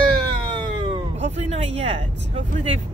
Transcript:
Hopefully not yet. Hopefully they've